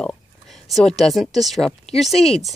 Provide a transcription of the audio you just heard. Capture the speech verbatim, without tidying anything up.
so it doesn't disrupt your seeds.